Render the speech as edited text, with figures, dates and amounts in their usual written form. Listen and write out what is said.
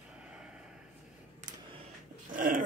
All